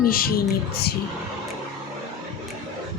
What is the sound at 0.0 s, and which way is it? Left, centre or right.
Speech, left.